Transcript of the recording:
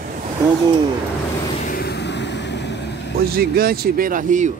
Como o gigante Beira Rio.